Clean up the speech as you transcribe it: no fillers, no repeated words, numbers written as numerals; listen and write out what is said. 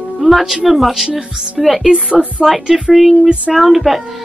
Much of a muchness. There is a slight differing with sound, but